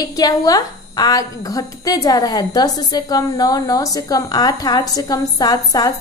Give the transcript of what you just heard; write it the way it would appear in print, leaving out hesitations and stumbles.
क्या हुआ, घटते जा रहा है, 10 से कम 9, 9 से कम 8, 8 से कम 7, 7।